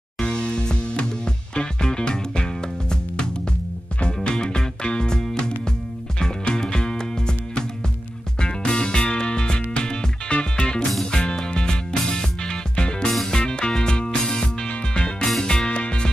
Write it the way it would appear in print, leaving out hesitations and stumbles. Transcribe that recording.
(no speech)